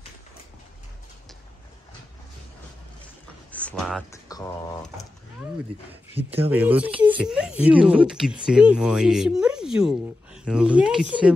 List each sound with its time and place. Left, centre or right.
3.5 s speech: centre
6.5 s speech: centre